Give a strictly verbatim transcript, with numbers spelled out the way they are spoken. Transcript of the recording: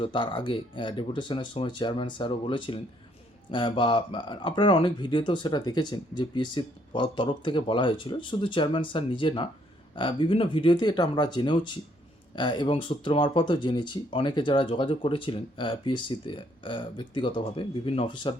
তার আগে ডেপুটেশনের সময় চেয়ারম্যান স্যারও বলেছিলেন, বা আপনারা অনেক ভিডিওতেও সেটা দেখেছেন যে পিএসসির তরফ থেকে বলা হয়েছিল, শুধু চেয়ারম্যান স্যার নিজে না, বিভিন্ন ভিডিওতে এটা আমরা জেনেওছি এবং সূত্র মারফতও জেনেছি। অনেকে যারা যোগাযোগ করেছিলেন পিএসসিতে ব্যক্তিগতভাবে বিভিন্ন অফিসার।